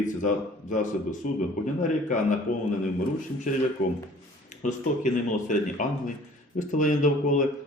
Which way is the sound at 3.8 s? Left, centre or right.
Left.